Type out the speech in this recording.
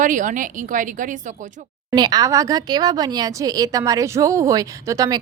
કરી અને ઇન્ક્વાયરી કરી શકો છો. અને આ વાઘા કેવા બન્યા છે એ તમારે જોવું હોય તો તમે.